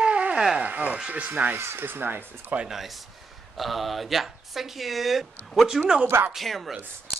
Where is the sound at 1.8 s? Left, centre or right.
Right.